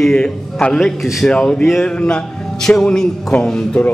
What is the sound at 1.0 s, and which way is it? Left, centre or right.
Speech, centre.